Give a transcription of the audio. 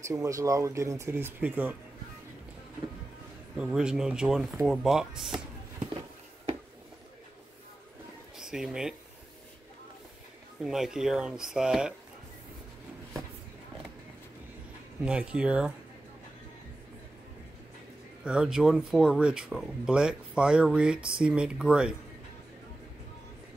Too much longer get into this pickup. Original Jordan 4 box. Cement. Nike Air on the side. Nike Air. Air Jordan 4 Retro. Black, fire red, cement gray.